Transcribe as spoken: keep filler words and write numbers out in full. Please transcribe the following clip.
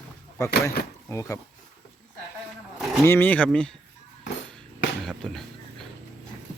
ปลั๊กไฟโอ้ครับ มีมีครับมี นะครับตัวนี้